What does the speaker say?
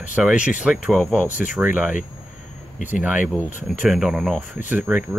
So as you select 12 volts, this relay is enabled and turned on and off. This is